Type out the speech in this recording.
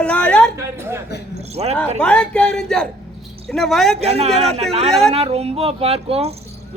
Lawyer, வழக்கறிஞர். என்ன வழக்கறிஞர்? நாடகம்னா ரொம்ப பார்க்கும்.